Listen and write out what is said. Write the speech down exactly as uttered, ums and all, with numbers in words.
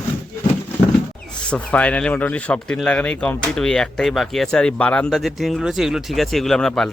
So finally মোটামুটি সব tin লাগানোই কমপ্লিট, ওই একটাই বাকি আছে। আর এই বারান্দা যে টিনগুলো রয়েছে এগুলো ঠিক আছে, এগুলো আমরা পাল্টাবো।